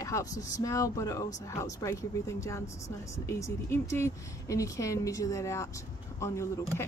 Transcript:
It helps with smell, but it also helps break everything down so it's nice and easy to empty, and you can measure that out on your little cat.